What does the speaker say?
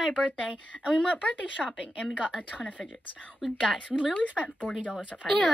My birthday, and we went birthday shopping, and we got a ton of fidgets. Guys, we literally spent $40 at Five Below.